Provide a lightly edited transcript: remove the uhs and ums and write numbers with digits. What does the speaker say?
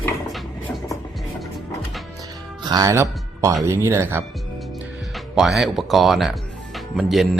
คลายแล้วปล่อยไว้อย่างนี้เลยนะครับ ปล่อยให้อุปกรณ์อ่ะ มันเย็น